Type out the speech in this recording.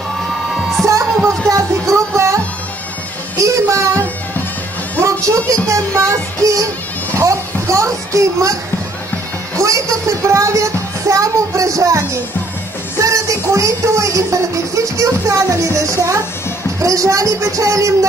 Само в тази група има прочутите маски от горски мъх, които се правят само в Брежани, заради които и заради всички останали неща Брежани печели много.